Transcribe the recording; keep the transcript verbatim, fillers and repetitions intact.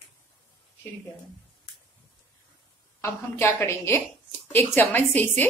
अब हम क्या करेंगे, एक चम्मच से इसे।